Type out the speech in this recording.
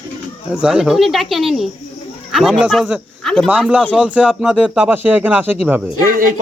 যাই হোক, উনি ডাকে আনেনি। মামলা চলছে, মামলা চলছে আপনাদের, তারপর সে এখানে আসে কিভাবে?